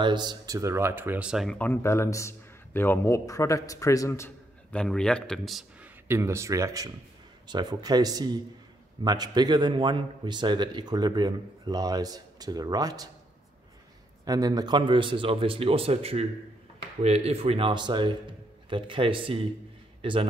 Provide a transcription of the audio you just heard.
Lies to the right, we are saying on balance there are more products present than reactants in this reaction. So for Kc much bigger than 1, we say that equilibrium lies to the right. And then the converse is obviously also true, where if we now say that Kc is an